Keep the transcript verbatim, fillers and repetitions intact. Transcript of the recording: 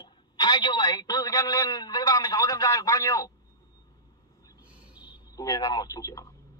Hai triệu bảy tự nhân lên với ba mươi sáu xem ra được bao nhiêu? Nhân ra một trăm triệu.